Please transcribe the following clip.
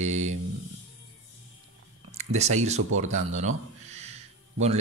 seguir soportando, ¿no? Bueno,